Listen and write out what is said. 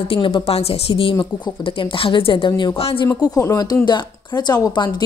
ꯇꯤꯡꯂꯕ ꯄꯥꯟꯁꯦ ꯁꯤꯗꯤ ꯃꯀꯨ ꯈꯣꯛꯄꯗ ꯀꯩꯝꯇ ꯍꯥꯒꯠꯆꯗꯕꯅꯦꯕꯀꯣ꯫ ꯄꯥꯟꯁꯦ ꯃꯀꯨ ꯈꯣꯛꯂꯕ ꯃꯇꯨꯡꯗ ꯈꯔ ꯆꯥꯎꯕ ꯄꯥꯟꯗꯨꯗꯤ